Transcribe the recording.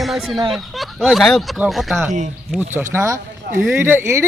আইছি না। ওই যাই হোক, কথা বুঝছস না, এইটা।